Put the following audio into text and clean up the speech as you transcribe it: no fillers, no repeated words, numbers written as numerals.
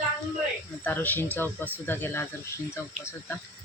आता ऋषींचा उपवाससुद्धा गेला. आज ऋषींचा उपवास होता.